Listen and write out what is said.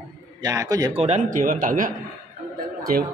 Dạ, có dịp cô đến chiều em Tự á. Chiều.